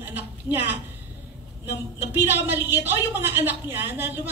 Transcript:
Anak niya na pinakamaliit o yung mga anak niya na.